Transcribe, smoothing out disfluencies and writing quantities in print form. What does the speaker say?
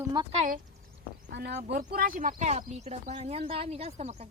मक्का आहे आणि भरपूर अशी मक्का आहे आपली इकडं, पण यंदा आम्ही जास्त मक्का.